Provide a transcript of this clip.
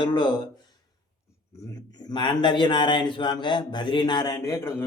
మాండవ్య నారాయణ స్వామిగా, బద్రీనారాయణగా ఇక్కడ.